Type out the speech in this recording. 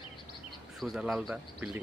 সোজা লালটা বিল্ডিং।